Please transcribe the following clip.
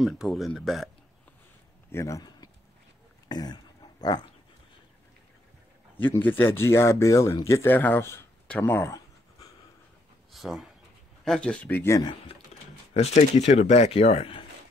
Pool in the back, you know. And wow, you can get that GI Bill and get that house tomorrow. So that's just the beginning. Let's take you to the backyard.